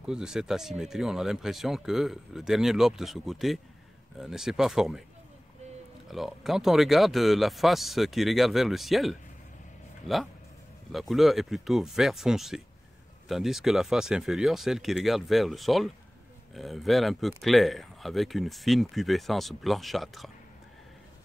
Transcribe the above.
À cause de cette asymétrie, on a l'impression que le dernier lobe de ce côté ne s'est pas formé. Alors, quand on regarde la face qui regarde vers le ciel, là, la couleur est plutôt vert foncé, tandis que la face inférieure, celle qui regarde vers le sol, vert un peu clair, avec une fine pubescence blanchâtre.